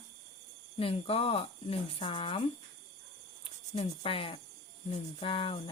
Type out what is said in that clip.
1ก็13 18 19